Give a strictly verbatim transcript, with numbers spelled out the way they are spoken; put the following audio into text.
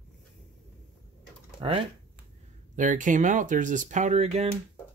All right, there it came out. There's this powder again.